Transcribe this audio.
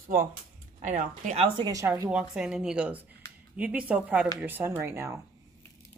Well, I know. I was taking a shower. He walks in and he goes, "You'd be so proud of your son right now."